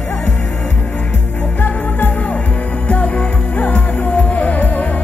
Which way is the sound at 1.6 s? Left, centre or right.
Left.